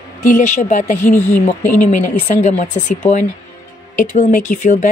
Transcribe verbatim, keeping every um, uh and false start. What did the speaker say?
Tila siya batang hinihimok na inumin ang isang gamot sa sipon. It will make you feel better.